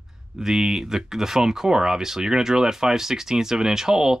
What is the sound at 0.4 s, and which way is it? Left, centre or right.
Speech, centre.